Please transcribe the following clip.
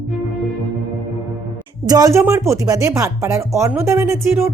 জল জমার প্রতিবাদে ভাটপাড়ার অন্নদা ব্যানার্জি রোড।